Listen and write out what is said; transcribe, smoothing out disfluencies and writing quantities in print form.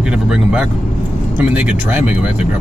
You could never bring them back. I mean, they could try and bring them back. They